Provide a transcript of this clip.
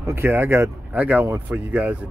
Okay, I got one for you guys.